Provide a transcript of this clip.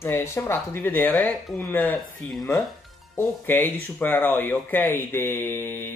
Sembrato di vedere un film, ok, di supereroi, ok,